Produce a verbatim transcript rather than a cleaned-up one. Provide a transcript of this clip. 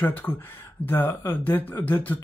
Početku da detetu.